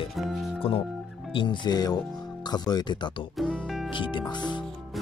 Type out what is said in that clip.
この印税を数えてたと聞いてます。